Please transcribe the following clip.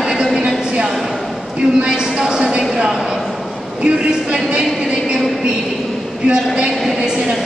Delle dominazioni, più maestoso dei troni, più risplendente dei cherubini, più ardente dei serafini.